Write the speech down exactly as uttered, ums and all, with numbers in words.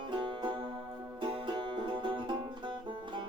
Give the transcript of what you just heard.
(no speech)